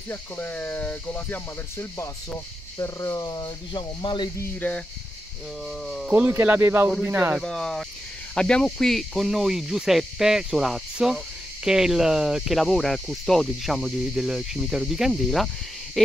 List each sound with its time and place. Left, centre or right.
0.1 s speech: left
1.8 s speech: left
3.2 s speech: left
4.6 s speech: left
6.0 s speech: centre
6.3 s speech: right
7.3 s speech: centre